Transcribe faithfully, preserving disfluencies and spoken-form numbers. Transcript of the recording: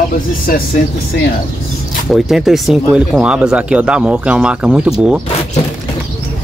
Abas e sessenta sem abas. oitenta e cinco ele com abas aqui, ó, da Mor, que é uma marca muito boa.